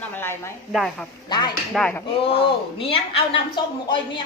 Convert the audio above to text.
น้ำอะไรไหม ได้ครับ ได้ ได้ครับ โอ้เนียงเอาน้ำส้มอ้อยเนียง